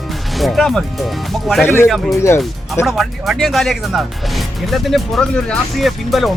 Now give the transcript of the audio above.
വിട്ടാൽ മതി, നമുക്ക് വഴക്കിന് നിൽക്കാൻ പറ്റും. നമ്മുടെ വണ്ടിയും കാലിയാക്കി തന്നാൽ മതി. എല്ലാത്തിന്റെയും പുറകിലൊരു രാഷ്ട്രീയ പിൻബലം.